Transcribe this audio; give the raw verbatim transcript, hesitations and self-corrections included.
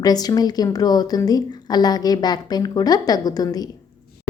Breast milk improve అవుతుంది, అలాగే back pain కూడా తగ్గుతుంది.